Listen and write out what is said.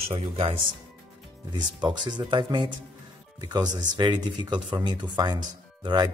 Show you guys these boxes that I've made, because it's very difficult for me to find the right.